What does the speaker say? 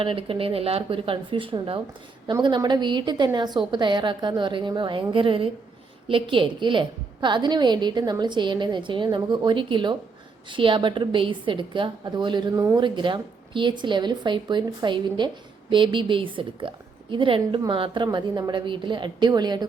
എടുക്കേണ്ടതെന്ന് എല്ലാവർക്കും ഒരു കൺഫ്യൂഷൻ ഉണ്ടാവും. നമുക്ക് നമ്മുടെ വീട്ടിൽ തന്നെ ആ സോപ്പ് തയ്യാറാക്കുക എന്ന് പറയുമ്പോൾ ഭയങ്കര ഒരു ലക്കിയായിരിക്കും അല്ലേ? അപ്പോൾ അതിന് വേണ്ടിയിട്ട് നമ്മൾ ചെയ്യേണ്ടതെന്ന് വെച്ച് കഴിഞ്ഞാൽ നമുക്ക് 1 kilo shea butter base എടുക്കുക. അതുപോലെ ഒരു 100 gram pH level 5.5-ന്റെ baby base എടുക്കുക. ഇത് രണ്ടും മാത്രം മതി നമ്മുടെ വീട്ടിൽ അടിപൊളിയായിട്ട്.